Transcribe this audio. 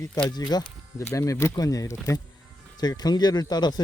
여기까지가 이제 매매 물건이에요. 이렇게 제가 경계를 따라서.